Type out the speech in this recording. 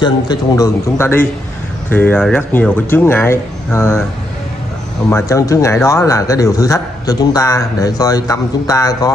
Trên cái con đường chúng ta đi thì rất nhiều cái chướng ngại, mà trong chướng ngại đó là cái điều thử thách cho chúng ta để coi tâm chúng ta có.